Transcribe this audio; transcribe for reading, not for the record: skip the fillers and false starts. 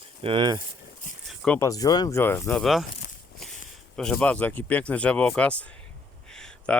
Kompas wziąłem? Wziąłem, dobra. Proszę bardzo, jaki piękny drzewokaz. Tak.